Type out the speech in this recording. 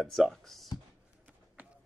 Sox.